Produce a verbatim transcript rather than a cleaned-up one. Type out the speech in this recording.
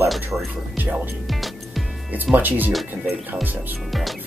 Laboratory for Geology. It's much easier to convey the concepts when you're out in the